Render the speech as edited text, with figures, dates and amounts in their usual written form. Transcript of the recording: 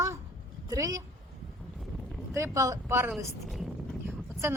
Три пари листків. Оце.